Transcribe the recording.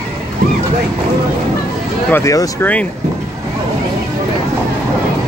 About the other screen?